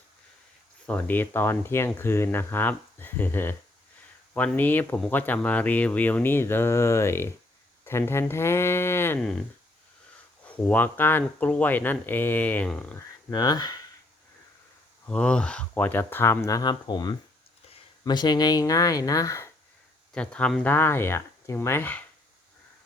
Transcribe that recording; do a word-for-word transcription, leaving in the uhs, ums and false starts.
สวัสดีตอนเที่ยงคืนนะครับ วันนี้ผมก็จะมารีวิวนี่เลย แทนแทนแทน หัวก้านกล้วยนั่นเองนะ โอ้กว่าจะทำนะครับผม ไม่ใช่ง่ายๆนะ จะทำได้อะจริงไหม